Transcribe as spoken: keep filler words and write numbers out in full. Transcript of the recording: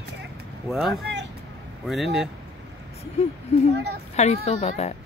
Well, we're in India. How do you feel about that?